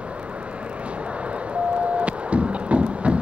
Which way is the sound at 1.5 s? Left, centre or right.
Right.